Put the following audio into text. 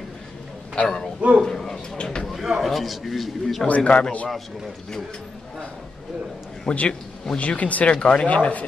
I don't remember. If he's playing that well, we're obviously going to have to deal with him. Would you consider guarding him if